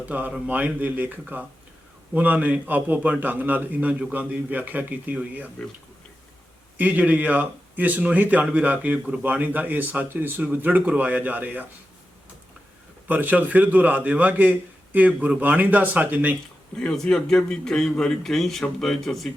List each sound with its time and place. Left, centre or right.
0.0 s speech: centre
6.7 s speech: right
13.1 s speech: right
16.8 s a man's voice: centre